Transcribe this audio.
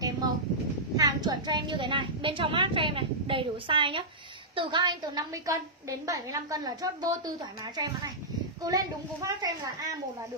Kèm màu. Hàng chuẩn cho em như thế này, bên trong mát cho em này, đầy đủ size nhá. Từ các anh từ 50 cân đến 75 cân là chốt vô tư thoải mái cho em mã này. Cứ lên đúng cú pháp cho em là A1 là được.